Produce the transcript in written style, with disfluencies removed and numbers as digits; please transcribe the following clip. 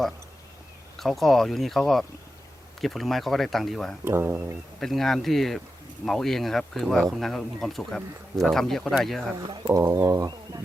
เขาก็อยู่นี่เขาก็เก็บผลไม้เขาก็ได้ตังค์ดีกว่า เออ เป็นงานที่เหมาเองอะครับ คือว่าคนงานก็มีความสุขครับ เหรอ ถ้าทำเยอะก็ได้เยอะครับ อ๋อ。